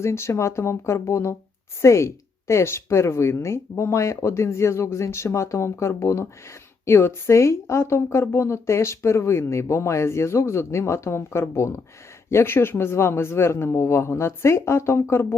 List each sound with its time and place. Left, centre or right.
0.0 s a woman's voice: left